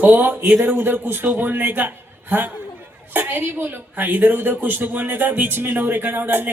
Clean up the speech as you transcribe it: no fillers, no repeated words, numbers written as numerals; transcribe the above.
ओ, इधर उधर कुछ तो बोलने का, हाँ. शायरी बोलो. हाँ, इधर उधर कुछ तो बोलने का, बीच में नवरे का नाव डालने.